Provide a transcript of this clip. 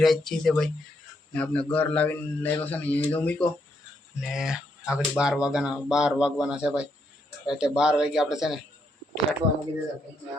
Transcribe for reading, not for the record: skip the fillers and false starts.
રાત છે ભાઈ. ને આપણે ઘર લાવીને લાવ્યો છે ને એ તો મૂક્યો. ને આગળ 12 વાગ્યાના, 12 વાગવાના છે ભાઈ. રાતે 12 વાગે આપણે છે ને ટેટવા મૂકી દીધા.